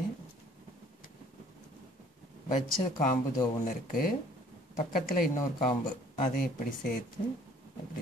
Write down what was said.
வச்ச காம்பு தோ ஒன்று இருக்குது, பக்கத்தில் இன்னொரு காம்பு, அதையும் இப்படி சேர்த்து இப்படி.